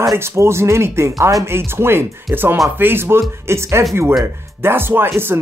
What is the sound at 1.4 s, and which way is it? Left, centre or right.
Speech, right.